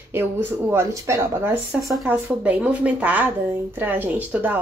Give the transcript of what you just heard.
Eu uso o óleo de peroba. Agora, se a sua casa for bem movimentada, entra gente toda